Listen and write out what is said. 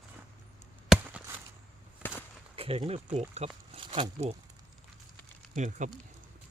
แข็งเนื้อปลวกครับ ข้างปลวก นี่นะครับ